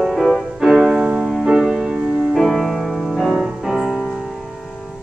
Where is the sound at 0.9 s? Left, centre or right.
Centre.